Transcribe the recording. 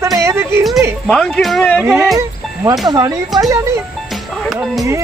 නේද කිව්වේ? මං කිව්වේ ඒකනේ. මට සනීපයි අනේ. අනේ.